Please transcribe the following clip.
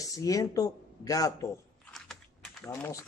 Siento gato. Vamos.